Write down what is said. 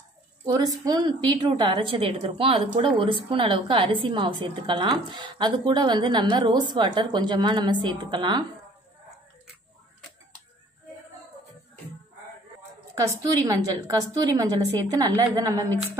ஒரு spoon beetroot அரைச்சது எடுத்திருக்கோம். அது கூட ஒரு ஸ்பூன் அளவுக்கு அரிசி மாவு சேர்த்துக்கலாம். அது கூட வந்து நம்ம ரோஸ் வாட்டர் கொஞ்சமாக நம்ம சேர்த்துக்கலாம். கஸ்தூரி மஞ்சளை சேர்த்து நல்லா இதை நம்ம மிக்ஸ்.